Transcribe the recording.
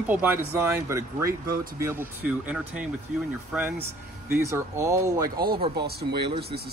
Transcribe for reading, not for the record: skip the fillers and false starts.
Simple by design, but a great boat to be able to entertain with you and your friends. These are all, like all of our Boston Whalers, this is